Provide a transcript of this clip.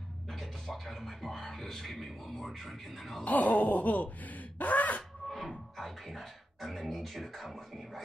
Now get the fuck out of my bar. Just give me one more drink and then I'll. Oh! Ah! Hi, Peanut. I'm gonna need you to come with me right.